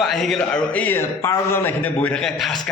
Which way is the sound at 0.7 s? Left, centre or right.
Left.